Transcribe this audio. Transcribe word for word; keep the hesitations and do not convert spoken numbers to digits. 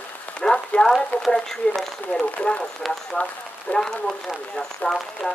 Vlak dále pokračuje ve směru Praha Zbraslav, Praha Modřany zastávka.